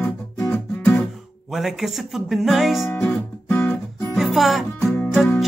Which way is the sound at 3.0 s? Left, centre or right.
Centre.